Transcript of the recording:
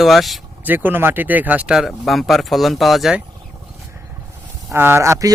Wash যে কোনো মাটিতে ঘাসটার বাম্পার ফলন পাওয়া যায়। আর আপনি।